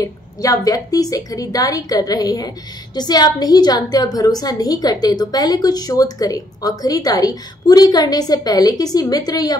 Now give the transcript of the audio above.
या व्यक्ति से खरीदारी कर रहे हैं जिसे आप नहीं जानते और भरोसा नहीं करते, तो पहले कुछ शोध करें और खरीदारी पूरी करने से पहले किसी मित्र या